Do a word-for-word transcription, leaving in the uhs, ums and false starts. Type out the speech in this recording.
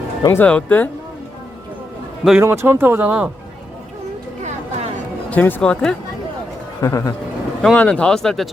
영서야, 어때? 너 이런 거 처음 타보잖아. 재밌을 것 같아? 형아는 다섯 살 때.